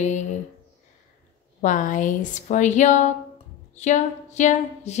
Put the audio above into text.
Y is for yak, Y, Y,